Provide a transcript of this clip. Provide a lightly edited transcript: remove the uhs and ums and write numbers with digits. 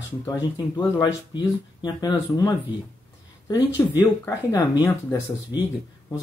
Então a gente tem duas lajes de piso em apenas uma viga. Se a gente vê o carregamento dessas vigas,